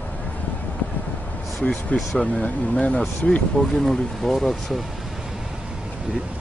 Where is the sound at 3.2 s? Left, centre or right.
Left.